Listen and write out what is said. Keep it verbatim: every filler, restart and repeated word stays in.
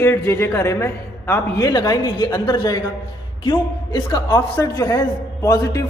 Eight जे जे का rim है, आप ये लगाएंगे ये अंदर जाएगा। क्यों? इसका ऑफसेट जो है पॉजिटिव।